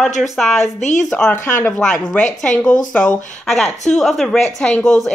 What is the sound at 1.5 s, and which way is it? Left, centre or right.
Speech, left.